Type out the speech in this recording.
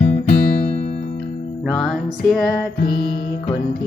นอนเสียทีคนที่